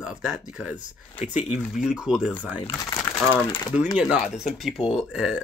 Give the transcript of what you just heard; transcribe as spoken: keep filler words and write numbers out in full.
Love that because it's a really cool design. Um, believe me or not, there's some people uh,